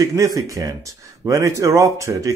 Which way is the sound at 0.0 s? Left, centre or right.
Right.